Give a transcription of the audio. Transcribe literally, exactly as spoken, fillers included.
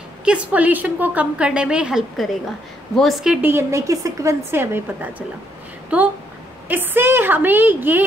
किस पोल्यूशन को कम करने में हेल्प करेगा, वो उसके डीएनए की सीक्वेंस से हमें पता चला। तो इससे हमें ये।